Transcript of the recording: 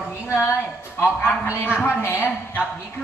หิงเลย ออกกลางทะเลไปทอดแห จับหีขึ้น